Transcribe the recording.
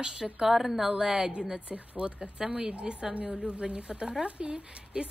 Шикарна леді на цих фотках. Це мої дві самі улюблені фотографії із